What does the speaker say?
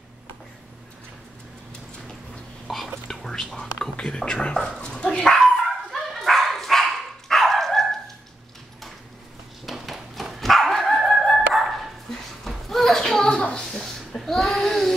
Oh, the door's locked. Go get it, Trev. Okay.